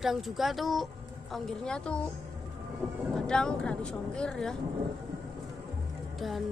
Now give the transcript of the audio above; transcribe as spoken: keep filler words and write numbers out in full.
Kadang juga tuh ongkirnya tuh kadang gratis ongkir ya. Dan.